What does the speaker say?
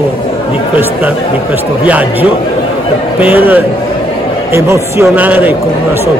Di questo viaggio per emozionare con una